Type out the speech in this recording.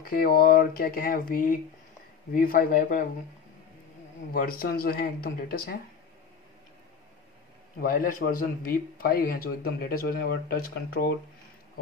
Okay, और क्या क्या है, V5 version जो है एकदम लेटेस्ट है, wireless version V5 है जो एकदम लेटेस्ट वर्जन है, और टच कंट्रोल।